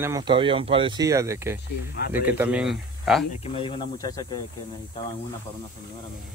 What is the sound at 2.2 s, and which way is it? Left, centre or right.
Speech, centre.